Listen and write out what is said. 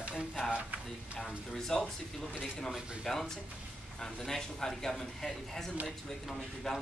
I think the results, if you look at economic rebalancing, the National Party government, it hasn't led to economic rebalancing.